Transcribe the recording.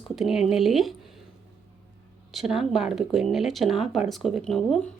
ಎಣ್ಣೆಲಿ ಚೆನ್ನಾಗಿ ಬಾಡಬೇಕು, ಎಣ್ಣೆಲೇ ಚೆನ್ನಾಗಿ ಬಾಡಿಸ್ಕೋಬೇಕು ನಾವು.